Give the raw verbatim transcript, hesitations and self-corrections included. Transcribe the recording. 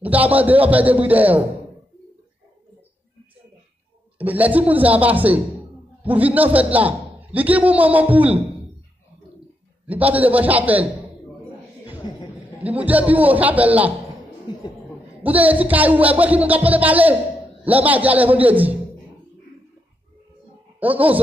Vous t'as demandé, on fait des bruits derrière. Mais les petits moun ça a passé pour venir dans fête là. Li ki pour maman poule. Li passe devant chapelle. Li monte bureau chapelle là. Vous avez petit caillou ouais, qui moun capable de parler. Le mardi à le vendredi. On, on.